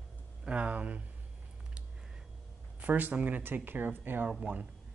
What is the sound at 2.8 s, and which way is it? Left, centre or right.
Speech, right.